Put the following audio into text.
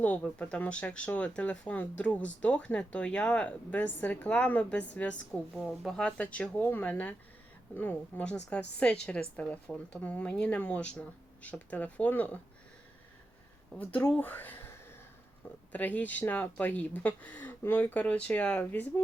Лови, тому що якщо телефон вдруг здохне, то я без реклами, без зв'язку, бо багато чого в мене, ну, можна сказати, все через телефон. Тому мені не можна, щоб телефон вдруг трагічно погиб. Ну і, коротше, я візьму.